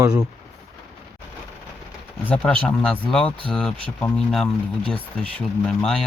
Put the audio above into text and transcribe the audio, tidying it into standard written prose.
Morzu. Zapraszam na zlot, przypominam, 27 maja.